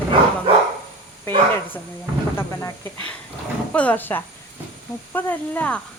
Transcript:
ഞങ്ങളൊന്ന് പെയിന്റ് അടിച്ചത് കുട്ടപ്പനാക്കി. 30 വർഷമാണ്, 30 അല്ല.